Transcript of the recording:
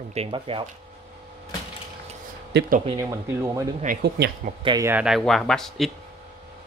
Đồng tiền bát gạo. Tiếp tục anh em mình cái lua mới đứng hai khúc nha, một cây Daiwa Bass X.